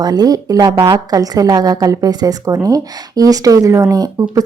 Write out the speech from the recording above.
ఇలా బాగా కలిసేలాగా కలిపేసేసుకొని ఈ స్టేజ్లోనే ఉప్పు.